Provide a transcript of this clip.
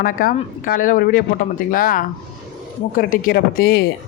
வணக்கம். காலையில் ஒரு வீடியோ போட்டோம் பார்த்தீங்களா, மூக்கரட்டி கீரை பற்றி.